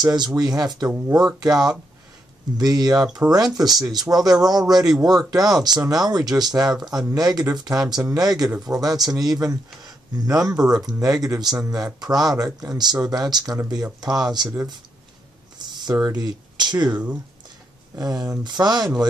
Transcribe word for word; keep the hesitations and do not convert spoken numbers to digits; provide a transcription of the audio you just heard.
Says we have to work out the uh, parentheses. Well, they're already worked out, so now we just have a negative times a negative. Well, that's an even number of negatives in that product, and so that's going to be a positive thirty-two. And finally,